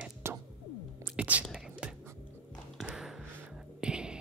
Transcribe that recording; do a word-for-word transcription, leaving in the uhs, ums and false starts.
Eccellente. E